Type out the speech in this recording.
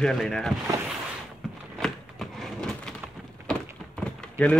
พื่อนๆเลยนะครับ อย่าลืม